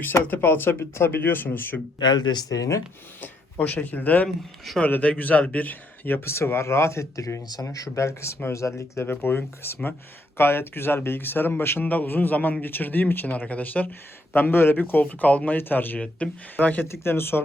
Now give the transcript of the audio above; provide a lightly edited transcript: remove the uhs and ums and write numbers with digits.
Yükseltip alçaltabiliyorsunuz şu el desteğini. O şekilde şöyle de güzel bir yapısı var. Rahat ettiriyor insanı. Şu bel kısmı özellikle ve boyun kısmı gayet güzel. Bilgisayarın başında uzun zaman geçirdiğim için arkadaşlar ben böyle bir koltuk almayı tercih ettim. Merak ettiklerini sor.